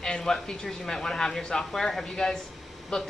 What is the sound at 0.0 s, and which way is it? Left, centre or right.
Speech, centre.